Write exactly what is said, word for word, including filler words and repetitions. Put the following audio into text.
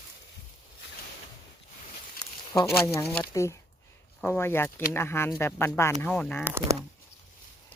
เพราะว่าหยังวะติ เพราะว่าอยากกินอาหารแบบบ้านๆเฮานะพี่น้อง